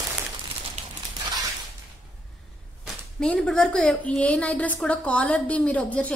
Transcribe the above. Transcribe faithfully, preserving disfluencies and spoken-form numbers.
నేను ఇప్పటి వరకు ఏ నైట్ డ్రెస్ కూడా కాలర్ది మీరు అబ్జర్వ్.